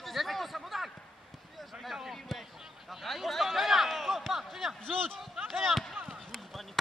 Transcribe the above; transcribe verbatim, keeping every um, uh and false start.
Daj to samo, daj! Rzuć! Żenia!